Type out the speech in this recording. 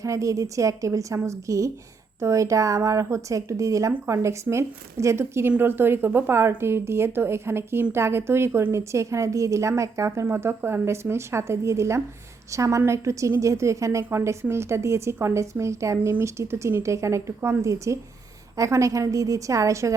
এখানে দিয়ে দিচ্ছি 1 টেবিল চামচ ঘি। তো এটা আমার হচ্ছে একটু দিয়ে দিলাম কনডেন্স মিল্ক, যেহেতু ক্রিম রোল তৈরি করব পাউরুটি দিয়ে, তো এখানে ক্রিমটা আগে তৈরি করে নিচ্ছি। এখানে দিয়ে দিলাম 1 কাপের মতো কনডেন্স মিল্ক, সাথে দিয়ে দিলাম সামান্য একটু চিনি। যেহেতু এখানে কনডেন্স মিল্কটা দিয়েছি, কনডেন্স মিল্কটা এমনি মিষ্টি, তো চিনিটা এখানে একটু কম দিয়েছি। এখন এখানে দিয়ে দিচ্ছি 250।